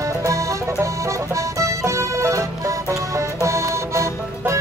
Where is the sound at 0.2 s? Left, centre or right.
Right.